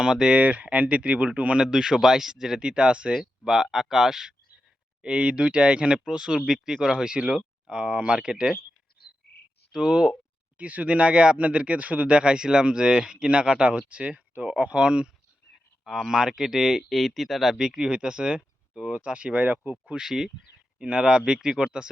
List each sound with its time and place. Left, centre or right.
0.0 s speech: centre
1.6 s speech: centre
3.1 s speech: centre
5.0 s speech: centre
9.7 s speech: centre
10.6 s speech: right
15.8 s speech: centre; by 20.0 s right
20.0 s speech: centre